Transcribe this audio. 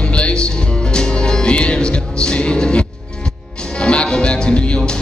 Blazing, the air has gone still again. I might go back to New York.